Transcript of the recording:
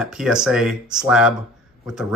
That PSA slab with the